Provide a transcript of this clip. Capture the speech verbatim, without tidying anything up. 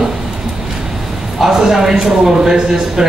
Astăzi am venit să vă vorbesc despre